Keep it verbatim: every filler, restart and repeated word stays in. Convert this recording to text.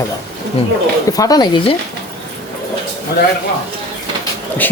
হুম। ফাটা নাকি যে?